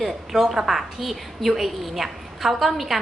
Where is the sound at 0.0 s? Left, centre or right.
Centre.